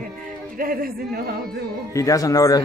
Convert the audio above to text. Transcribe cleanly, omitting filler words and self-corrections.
Dad doesn't know how to. He doesn't know.